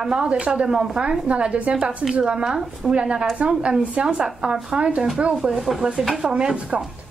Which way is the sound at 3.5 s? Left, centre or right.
Right.